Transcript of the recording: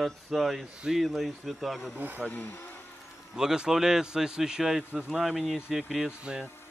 Отца и Сына и Святаго Духа. Аминь. Благословляется и освящается знамение сие крестное.